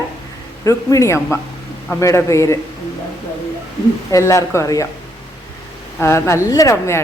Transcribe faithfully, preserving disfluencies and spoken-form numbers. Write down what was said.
രുക്മിണി അമ്മ. അമ്മയുടെ പേര് എല്ലാവർക്കും അറിയാം. ആ, നല്ലൊരു അമ്മയാണ്.